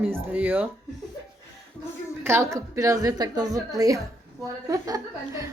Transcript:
İzliyor. Kalkıp biraz yatakta zıplıyor. Bu arada.